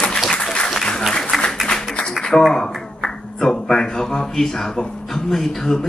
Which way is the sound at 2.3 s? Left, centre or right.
Left.